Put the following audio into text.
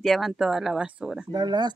Llevan toda la basura. Da lástima.